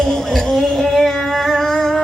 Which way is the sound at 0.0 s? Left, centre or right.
Centre.